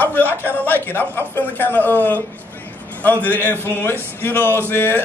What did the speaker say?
I kind of like it. I'm feeling kind of under the influence, you know what I'm saying?